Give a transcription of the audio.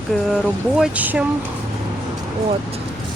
Робочим. От.